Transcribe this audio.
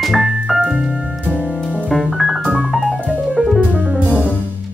(no speech)